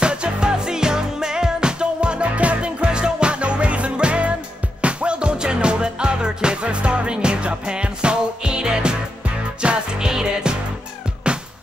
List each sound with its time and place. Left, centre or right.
0.0 s music: right